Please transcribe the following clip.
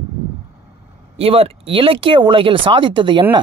இவர் இலக்கிய உலகில் சாதித்தது என்ன?